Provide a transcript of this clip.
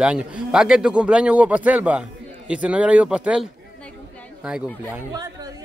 Cumpleaños. ¿Va que en tu cumpleaños hubo pastel, va? ¿Y si no hubiera ido pastel? No hay cumpleaños. No hay cumpleaños.